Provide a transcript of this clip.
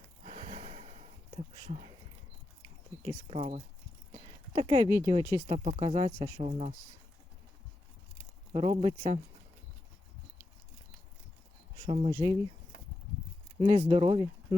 Так що такі справи. Таке відео чисто показатися, що у нас робиться, що ми живі, нездорові.